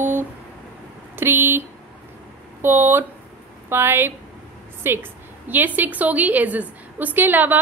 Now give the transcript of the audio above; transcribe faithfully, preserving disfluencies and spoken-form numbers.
Three four five six, ये six होगी edges. उसके अलावा।